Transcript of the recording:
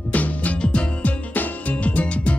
(no speech)